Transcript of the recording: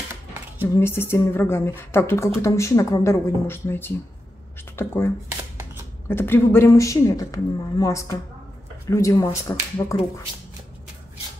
Вместе с теми врагами. Так, тут какой-то мужчина к вам дорогу не может найти. Что такое? Это при выборе мужчины, я так понимаю. Маска. Люди в масках вокруг.